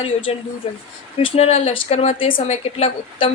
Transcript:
યોજન દૂર રહ્યું. કૃષ્ણના લશ્કરમાં તે સમયે કેટલાક ઉત્તમ.